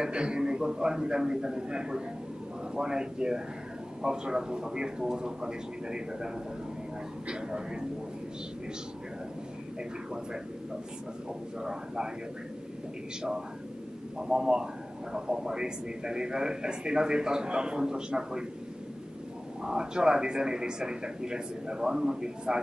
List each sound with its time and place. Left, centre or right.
0.0 s a man's voice: right
11.6 s a man's voice: centre
14.1 s a man's voice: centre
19.6 s a man's voice: centre